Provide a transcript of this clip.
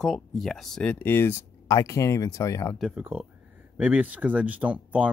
Yes, it is. I can't even tell you how difficult. Maybe it's because I just don't farm.